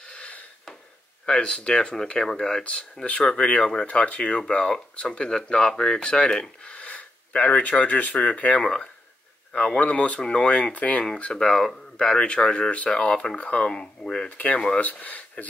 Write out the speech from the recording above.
Hi, this is Dan from the Camera Guides. In this short video, I'm going to talk to you about something that's not very exciting: battery chargers for your camera. One of the most annoying things about battery chargers that often come with cameras is